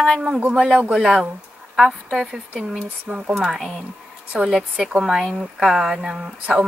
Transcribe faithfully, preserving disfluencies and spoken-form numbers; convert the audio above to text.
Kailangan mong gumalaw-galaw after fifteen minutes mong kumain. So, let's say kumain ka ng, sa